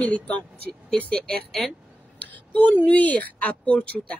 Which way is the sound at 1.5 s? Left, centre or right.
Centre.